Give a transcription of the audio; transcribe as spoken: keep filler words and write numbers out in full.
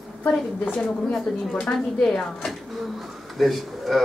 Fără desenul, că nu e atât de important, ideea. Deci,